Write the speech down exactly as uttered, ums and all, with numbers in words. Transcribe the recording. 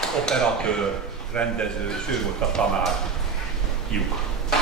Operatőr, rendező, és ő volt a tanárjuk.